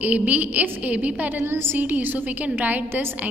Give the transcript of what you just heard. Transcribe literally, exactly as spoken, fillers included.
A B. If A B parallel C D, so we can write this.